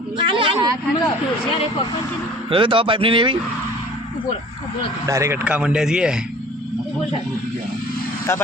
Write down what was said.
હવે તો પાઇપની એવી ડાયરેક્ટ અટકા મંડ્યા છીએ.